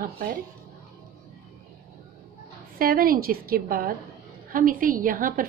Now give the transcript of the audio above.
पर 7 इंचेस के बाद हम इसे यहाँ पर